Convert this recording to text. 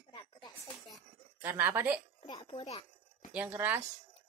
Pura-pura saja. Karena apa, Dek? Pura-pura. Yang keras.